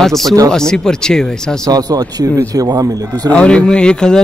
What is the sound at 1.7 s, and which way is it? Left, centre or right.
Speech, right.